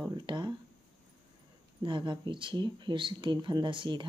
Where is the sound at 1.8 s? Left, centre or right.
Centre.